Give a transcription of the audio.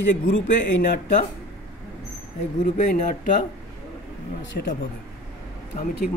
যে গ্রুপে এই নাটটা, এই গ্রুপে এই নাটটা সেট আপ হবে। আমি ঠিক।